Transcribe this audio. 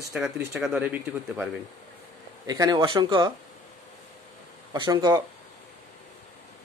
টাকা 30 টাকা দরে বিক্রি করতে পারবেন। এখানে অসংখ্য অসংখ্য।